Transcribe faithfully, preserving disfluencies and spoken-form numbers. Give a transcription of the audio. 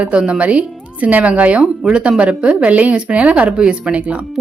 தகுந்த மாதிரி சின்ன வெங்காயம், உளுத்தம்பருப்பு, வெள்ளையும் யூஸ் பண்ணிக்கலாம், கருப்பு யூஸ் பண்ணிக்கலாம்.